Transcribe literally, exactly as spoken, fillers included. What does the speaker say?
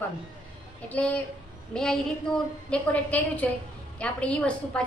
એટલે મેં એ રીતનું ડેકોરેટ કર્યું છે કે આપણે એ વસ્તુ પાછી.